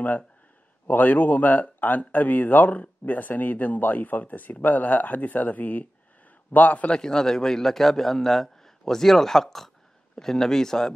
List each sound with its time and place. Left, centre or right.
0.8 s a man's voice: left
7.0 s a man's voice: centre